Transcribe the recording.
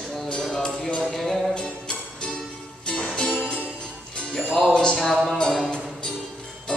Color of your hair. You always have my